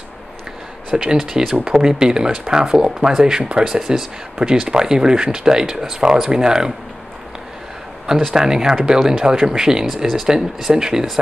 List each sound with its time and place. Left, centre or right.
1.1 s speech: centre
8.4 s speech: centre